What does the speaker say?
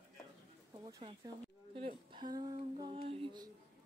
But watch when I'm filming. The little pan around, guys.